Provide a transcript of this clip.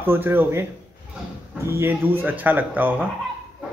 सोच रहे होगे कि ये जूस अच्छा लगता होगा।